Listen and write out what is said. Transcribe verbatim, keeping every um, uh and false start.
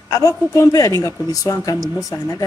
Abakucomparinga ku Biswanka mbu mufaanagana.